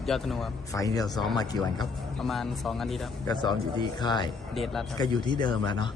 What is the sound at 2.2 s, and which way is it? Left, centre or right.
Speech, centre.